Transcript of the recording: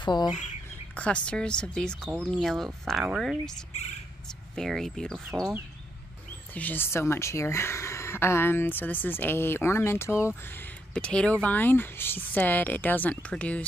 Full clusters of these golden yellow flowers. It's very beautiful. There's just so much here. So this is a ornamental potato vine. She said it doesn't produce.